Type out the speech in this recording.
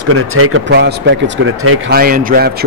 It's going to take a prospect. It's going to take high-end draft